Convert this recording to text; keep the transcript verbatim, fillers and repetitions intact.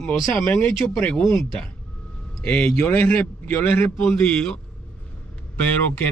O sea, me han hecho preguntas. Eh, yo les, yo les he respondido, pero que